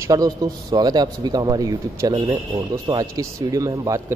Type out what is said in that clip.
नमस्कार दोस्तों, स्वागत है आप सभी का हमारे YouTube channel में। और दोस्तों आज की इस वीडियो में हम बात करें।